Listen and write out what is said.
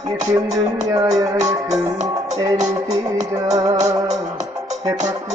Yüküm dünyaya yakın Elfida. Hep.